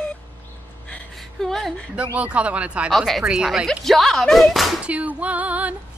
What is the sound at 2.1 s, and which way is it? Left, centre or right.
Speech, centre.